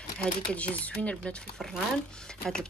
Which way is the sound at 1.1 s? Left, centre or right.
Centre.